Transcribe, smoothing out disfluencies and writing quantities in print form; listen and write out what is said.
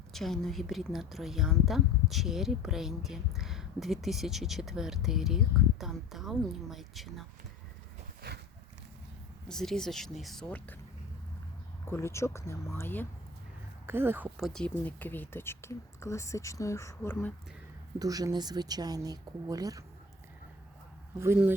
Чайно-гібридна троянда Чері Бренді, 2004 рік, Тантау, Німеччина. Зрізочний сорт, колючок немає, келихоподібні квіточки класичної форми, дуже незвичайний колір. Видно.